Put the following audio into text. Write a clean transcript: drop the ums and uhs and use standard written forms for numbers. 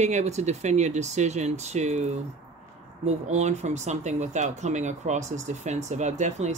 Being able to defend your decision to move on from something without coming across as defensive. I've definitely